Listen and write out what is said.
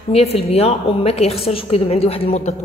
100% وما كيخسرش وكيدوم عندي واحد المدة.